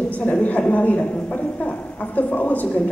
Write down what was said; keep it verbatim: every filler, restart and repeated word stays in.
Saya nak rehat dua hari lah. Padahal tak. After four hours you can.